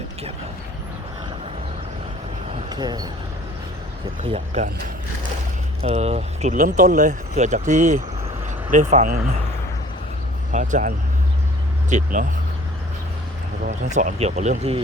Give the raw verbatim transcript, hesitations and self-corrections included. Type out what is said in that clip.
เก็บ โอเค เก็บขยะกัน เอ่อจุดเริ่มต้นเลย เกิดจากที่ ได้ฟัง พระอาจารย์ จิตเนาะ แล้วก็ท่านสอนเกี่ยวกับเรื่องที่